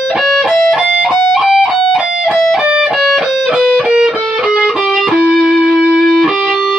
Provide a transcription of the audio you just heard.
(no speech)